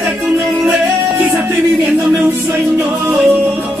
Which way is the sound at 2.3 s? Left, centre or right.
Right.